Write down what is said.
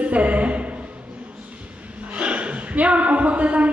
Wtedy miałam ochotę tam.